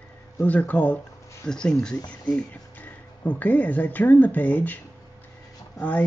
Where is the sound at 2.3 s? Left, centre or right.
Left.